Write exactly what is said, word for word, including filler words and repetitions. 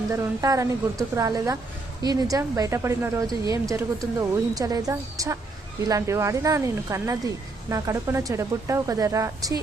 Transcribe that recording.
కొందరుంటారని గుర్తుకు రాలేదా? ఈ నిజం బయటపడిన రోజు ఏం జరుగుతుందో ఊహించలేదా? ఛ! ఇలాంటి వాడినా నేను కన్నది? నా కడుపున చెడబుట్టావు కదరా! ఛీ!